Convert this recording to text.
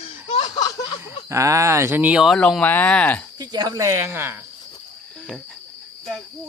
ชะนีโอ๊ตลงมา พี่แก๊ปแรงอ่ะ แต่กู